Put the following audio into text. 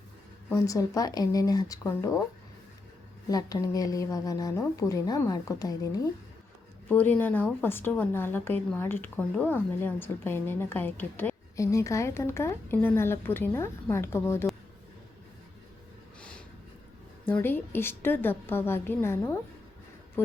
ಒಂದು ಸ್ವಲ್ಪ ಎಣ್ಣೆನೇ ಹಚ್ಕೊಂಡು ಲಟ್ಟಣಿಗೆಯಲ್ಲಿ ಇವಾಗ ನಾನು ಪೂರಿನ ಮಾಡ್ಕೋತಾ ಇದ್ದೀನಿ. ಪೂರಿನ ನಾವು ಫಸ್ಟು ಒಂದು ನಾಲ್ಕೈದು ಮಾಡಿಟ್ಕೊಂಡು ಆಮೇಲೆ ಒಂದು ಸ್ವಲ್ಪ ಎಣ್ಣೆನ ಕಾಯಕ್ಕಿಟ್ಟರೆ ಎಣ್ಣೆ ಕಾಯೋ ತನಕ ಇನ್ನೂ 4 ಪೂರಿನ ಮಾಡ್ಕೋಬೋದು. ನೋಡಿ, ಇಷ್ಟು ದಪ್ಪವಾಗಿ ನಾನು.